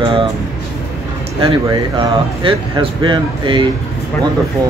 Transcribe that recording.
Anyway, it has been a wonderful.